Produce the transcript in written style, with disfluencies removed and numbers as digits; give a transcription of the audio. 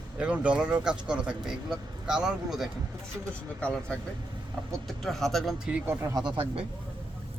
এরকম ডলারেরও কাজ করা থাকবে। এগুলো কালারগুলো দেখেন, খুব সুন্দর সুন্দর কালার থাকবে। আর প্রত্যেকটার হাতা একদম 3 কোয়ার্টার হাতা থাকবে।